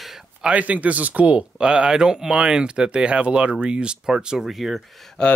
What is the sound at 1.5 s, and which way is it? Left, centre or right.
Speech, right.